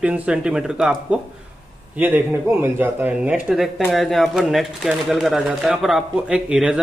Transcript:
Centimetre का आपको ये देखने को मिल जाता है। नेक्स्ट देखते हैं गाइस यहाँ पर नेक्स्ट क्या निकल कर आ जाता है। यहाँ पर आपको एक इरेजर।